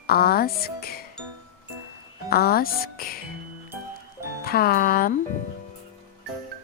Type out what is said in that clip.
Ask, ask ถาม.